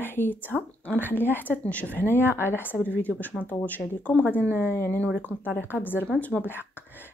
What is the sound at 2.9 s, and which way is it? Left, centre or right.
Speech, left.